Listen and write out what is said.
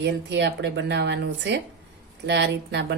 Healthy આપણે બનાવવાનું છે, એટલે આ રીતના.